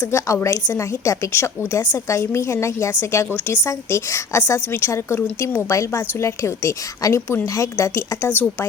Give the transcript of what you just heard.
सगळं आवडायचं नाही, त्यापेक्षा उद्या सकाळी मी ह्यांना ह्या सगळ्या गोष्टी सांगते, असाच विचार करून ती मोबाईल बाजूला ठेवते आणि पुन्हा एकदा ती आता झोपायला.